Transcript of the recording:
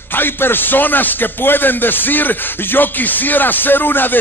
Hay personas que pueden decir: yo quisiera hacer una